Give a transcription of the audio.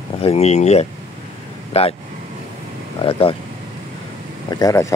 Hơi nghiêng như vậy. Đây. Rồi coi. Rồi ra.